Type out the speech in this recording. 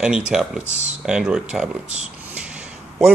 Any tablets, Android tablets. When